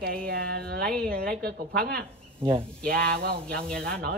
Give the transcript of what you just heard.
Cây lấy cái cục phấn á. Dạ. Chà qua một vòng vậy là nổi.